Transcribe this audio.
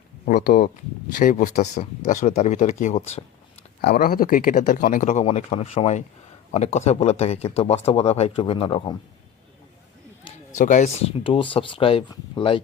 মূলত সেই বুঝতেছে যে আসলে তার ভিতরে কী হচ্ছে। আমরা হয়তো ক্রিকেটারদেরকে অনেক রকম অনেক অনেক সময় অনেক কথা বলে থাকি, কিন্তু বাস্তবতা ভাই একটু ভিন্ন রকম। So guys, do subscribe, like.